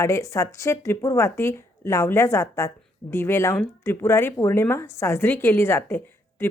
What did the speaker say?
750 त्रिपुरवाती लावल्या जातात. दिवे लावून त्रिपुरारी पौर्णिमा साजरी केली जाते.